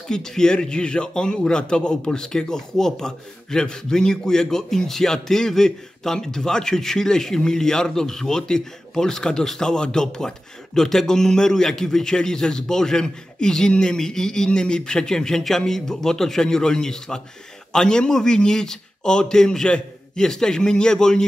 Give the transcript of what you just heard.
Twierdzi, że on uratował polskiego chłopa, że w wyniku jego inicjatywy tam 2 czy 3 ileś miliardów złotych Polska dostała dopłat do tego numeru, jaki wycięli ze zbożem i z innymi przedsięwzięciami w otoczeniu rolnictwa. A nie mówi nic o tym, że jesteśmy niewolnikami.